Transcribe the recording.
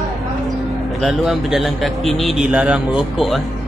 Laluan berjalan kaki ni dilarang merokok.